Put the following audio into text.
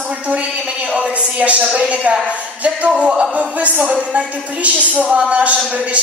Культури імені Олексія Шабельника для того, аби висловити найтепліші слова нашим.